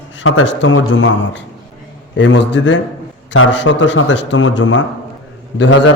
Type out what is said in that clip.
27তম জুমা আমার এই মসজিদে 427তম জুমা। 2000।